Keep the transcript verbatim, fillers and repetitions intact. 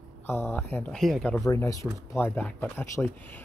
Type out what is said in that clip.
Uh, and hey, I got a very nice reply back, but actually,